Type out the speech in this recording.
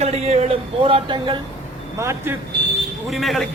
எழும் போராட்டங்கள், மாற்று உரிமைகளுக்கு.